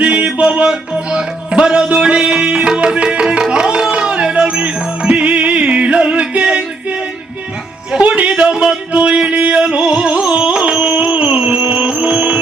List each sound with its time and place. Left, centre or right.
0.0 s music: right
7.9 s music: right